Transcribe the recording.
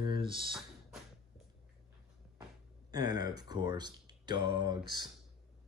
And of course, dogs.